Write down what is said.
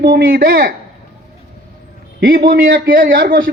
ಭೂಮಿ ಇದೆ. ಈ ಭೂಮಿ ಯಾಕೆ ಯಾರಿಗೋ?